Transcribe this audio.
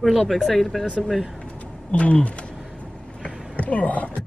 We're a little bit excited about this, aren't we?